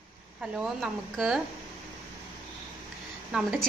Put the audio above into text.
hello, നമുക്ക് നമ്മുടെ